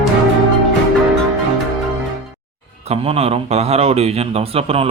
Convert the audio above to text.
ఖమ్మం నగరం 16వ డివిజన్ దంసలాపురంలో.